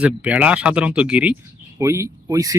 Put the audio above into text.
যে বেড়া সাধারণত গিরি ওই ওই।